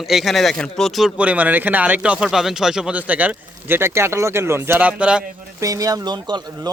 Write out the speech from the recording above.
এখানে দেখেন প্রচুর পরিমাণের, এখানে আরেকটা অফার পাবেন 650 টাকার, যেটা ক্যাটালগের লোন। যারা আপনারা প্রিমিয়াম লোন।